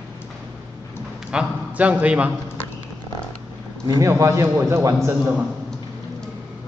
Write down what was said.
好，这样可以吗？你没有发现我也在玩真的吗？